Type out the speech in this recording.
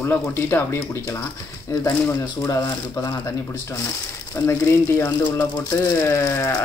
உள்ளே கொட்டிட்டு அப்படியே குடிக்கலாம். இது தண்ணி கொஞ்சம் சூடாக தான் இருக்குது. இப்போ தான் நான் தண்ணி பிடிச்சிட்டு வந்தேன். இந்த க்ரீன் டீயை வந்து உள்ளே போட்டு.